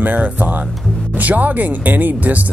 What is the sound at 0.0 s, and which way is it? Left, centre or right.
Speech, right.